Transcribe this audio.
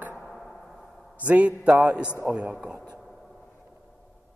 Seht, da ist euer Gott.